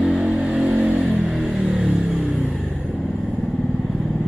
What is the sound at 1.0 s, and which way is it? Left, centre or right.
Vehicle, centre.